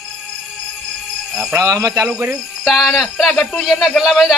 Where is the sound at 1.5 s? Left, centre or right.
Right.